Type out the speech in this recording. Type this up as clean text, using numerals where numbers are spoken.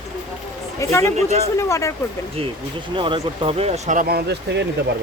এই কারণে বুঝে শুনে অর্ডার করবেন। জি, বুঝে শুনে অর্ডার করতে হবে, সারা বাংলাদেশ থেকে নিতে পারবেন।